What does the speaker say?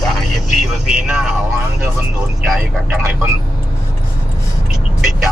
ก็ให้ FC เพิ่นพิจารณาเอา หางเทื่อเพิ่นโดนใจก็จั่งให้เพิ่นไปจั